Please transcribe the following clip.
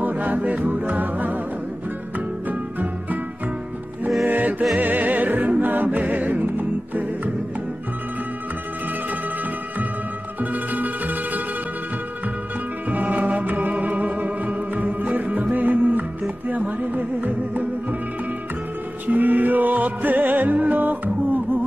Ha de durar eternamente. Amor, eternamente te amaré, yo te lo juro.